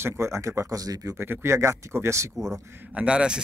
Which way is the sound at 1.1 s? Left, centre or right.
Right.